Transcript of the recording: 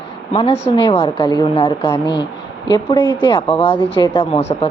మనస్సునే వారు కలిగి ఉన్నారు. కానీ ఎప్పుడైతే అపవాది చేత.